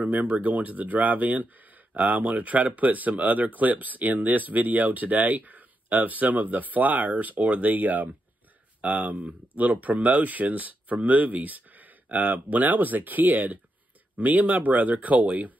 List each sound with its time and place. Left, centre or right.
0.0 s speech: right